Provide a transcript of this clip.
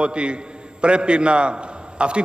Ότι πρέπει να αυτή.